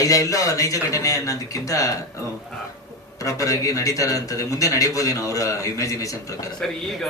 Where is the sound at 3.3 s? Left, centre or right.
Left.